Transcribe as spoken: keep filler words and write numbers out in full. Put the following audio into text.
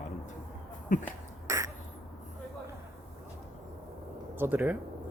말을 못해. 꺼드려요?